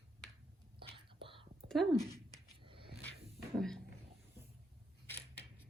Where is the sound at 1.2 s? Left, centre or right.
Centre.